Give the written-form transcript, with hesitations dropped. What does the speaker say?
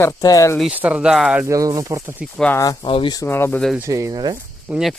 Cartelli stradali li avevano portati qua, ho visto una roba del genere. Non è.